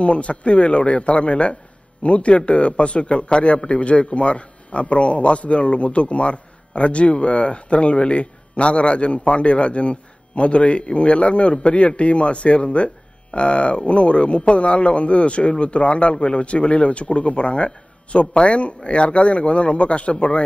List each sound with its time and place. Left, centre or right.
0.0 s a man's voice: left